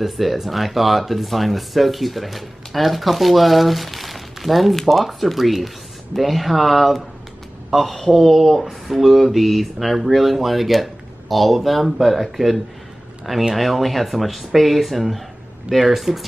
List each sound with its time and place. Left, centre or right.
0.0 s speech: centre